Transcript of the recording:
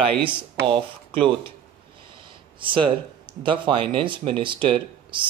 Price of cloth. Sir, the finance minister.